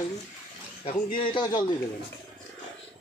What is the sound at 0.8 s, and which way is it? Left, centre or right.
Speech, left.